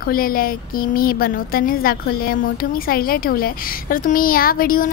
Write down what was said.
दाखवलेलं आहे की मी हे बनवतानाच दाखवलं आहे, मोठं मी साईडला ठेवलं आहे. तर तुम्ही या व्हिडिओ.